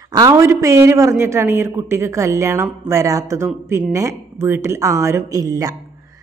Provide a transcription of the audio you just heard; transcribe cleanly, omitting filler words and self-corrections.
ആ ഒരു പേര് പറഞ്ഞിട്ടാണ് ഈ ഒരു കുട്ടിക്ക് കല്യാണം വരാത്തതും. പിന്നെ വീട്ടിൽ ആരും ഇല്ല.